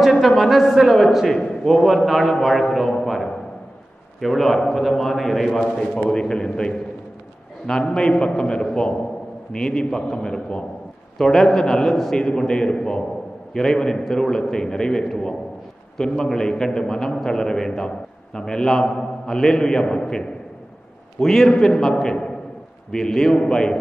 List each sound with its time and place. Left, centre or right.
0.4 s a man's voice: centre
1.4 s a man's voice: centre
1.7 s a man's voice: centre